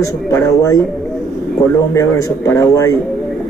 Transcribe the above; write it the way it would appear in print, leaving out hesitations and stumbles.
Versus Paraguay, Colombia versus Paraguay.